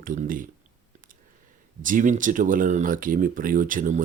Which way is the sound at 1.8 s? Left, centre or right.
Right.